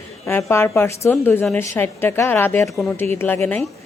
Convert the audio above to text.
Per person দুইজনের 60 টাকা, আর আদের কোনো টিকিট লাগে নাই।